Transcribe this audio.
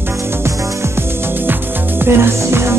Ven hacia